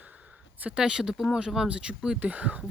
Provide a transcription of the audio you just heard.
Це те, що допоможе вам зачепити.